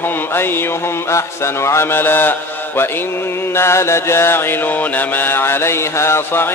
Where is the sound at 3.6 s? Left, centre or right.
Left.